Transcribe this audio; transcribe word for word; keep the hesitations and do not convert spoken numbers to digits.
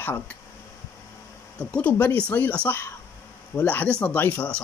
حرج. طب كتب بني إسرائيل أصح ولا أحاديثنا الضعيفة أصح؟